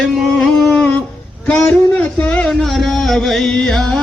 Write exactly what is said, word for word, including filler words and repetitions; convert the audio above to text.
కరుణతో నరవయ్యా.